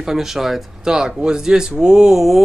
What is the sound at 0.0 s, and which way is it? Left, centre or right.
Speech, centre.